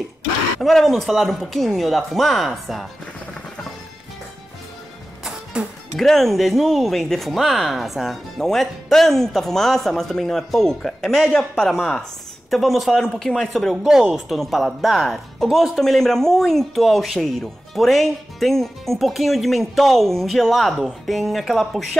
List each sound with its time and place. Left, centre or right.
0.6 s speech: centre
5.2 s music: centre
5.9 s speech: centre